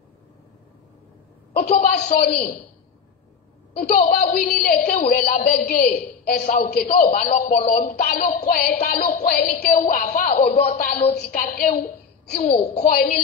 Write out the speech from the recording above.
Ó tó bá sọ ni n tó bá wí nílé kéwù rẹ lábẹ́ gé ẹ̀sà òkè tó bá lọ́pọlọ. Ta ló kọ́ ẹ? Ta ló kọ́ ẹ ní kéwù? Àfa ọ̀dọ́ ta ló ti ka kéwù tí wọn ò kọ́ ẹ ní?